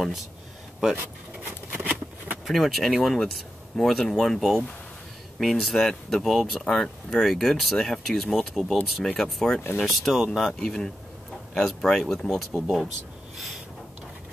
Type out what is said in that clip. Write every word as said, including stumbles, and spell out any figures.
Ones. But pretty much anyone with more than one bulb means that the bulbs aren't very good, so they have to use multiple bulbs to make up for it, and they're still not even as bright with multiple bulbs.